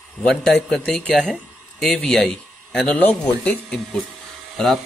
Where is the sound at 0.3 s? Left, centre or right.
Centre.